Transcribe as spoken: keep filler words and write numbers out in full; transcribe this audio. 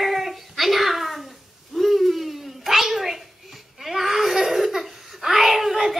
Anan. Mmm, favorite. I.